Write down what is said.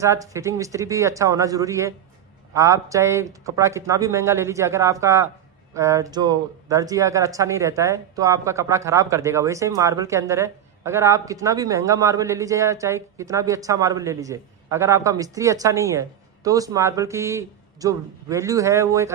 साथ फिटिंग मिस्त्री भी अच्छा होना ज़रूरी है। आप चाहे कपड़ा कितना भी महंगा ले लीजिए, अगर आपका जो दर्जी अगर अच्छा नहीं रहता है तो आपका कपड़ा ख़राब कर देगा। वैसे ही मार्बल के अंदर है, अगर आप कितना भी महंगा मार्बल ले लीजिए या चाहे कितना भी अच्छा मार्बल ले लीजिए, अगर आपका मिस्त्री अच्छा नहीं है तो उस मार्बल की जो वैल्यू है वो एक।